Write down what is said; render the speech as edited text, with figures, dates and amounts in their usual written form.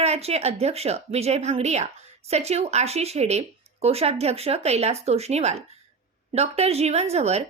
मंडळाचे अध्यक्ष विजय भांगडिया, सचिव आशिष हेडे, कोषाध्यक्ष कैलास तोष्णीवाल, डॉक्टर जीवन झवर.